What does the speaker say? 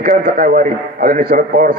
शेतकऱ्यांचा काय वारी आदरणीय शरद पवार.